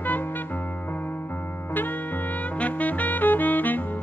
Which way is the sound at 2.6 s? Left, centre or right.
Left.